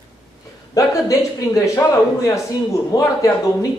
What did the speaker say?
Dacă deci prin greșeala unuia singur moartea a domnit.